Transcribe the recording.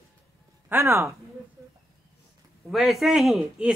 है ना। वैसे ही।